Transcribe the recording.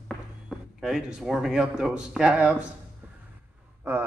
Okay, just warming up those calves.